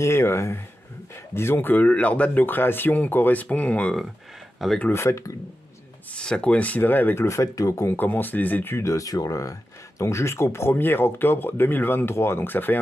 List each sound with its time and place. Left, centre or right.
0.0 s speech: left; by 3.9 s centre
4.6 s speech: centre
4.9 s speech: left
6.1 s speech: centre
7.2 s speech: left
7.9 s speech: left
8.7 s speech: left